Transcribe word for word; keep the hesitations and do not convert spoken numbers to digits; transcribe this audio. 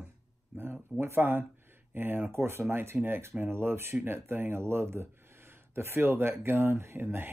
No, it went fine. And of course the nineteen X, man, I love shooting that thing. I love the, the feel of that gun in the